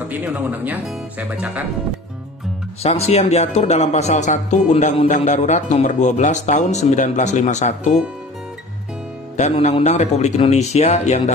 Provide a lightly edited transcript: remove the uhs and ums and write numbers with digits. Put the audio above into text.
Seperti ini undang-undangnya, saya bacakan. Sanksi yang diatur dalam pasal 1 Undang-Undang Darurat Nomor 12 Tahun 1951 dan Undang-Undang Republik Indonesia yang